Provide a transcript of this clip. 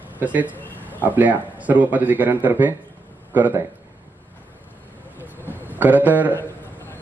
तसेच आपल्या सर्व पदाधिकाऱ्यांतर्फे करत आहे. खरं तर.